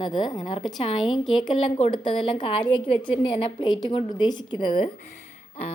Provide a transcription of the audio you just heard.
അങ്ങനെ അവർക്ക് ചായയും കേക്കെല്ലാം കൊടുത്തതെല്ലാം കാലിയാക്കി വെച്ച് തന്നെയാണ് പ്ലേറ്റും കൊണ്ട് ഉദ്ദേശിക്കുന്നത്.